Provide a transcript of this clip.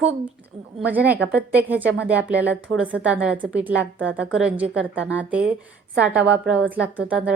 खूप म्हणजे नाही का प्रत्येक ह्याच्यामध्ये आपल्याला थोडंसं तांदळाचं पीठ लागतं. आता करंजी करताना ते साठा वापरावंच लागतो. तांदळा.